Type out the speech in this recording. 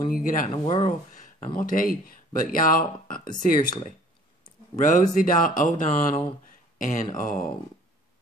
When you get out in the world, I'm going to tell you. But y'all, seriously, Rosie O'Donnell and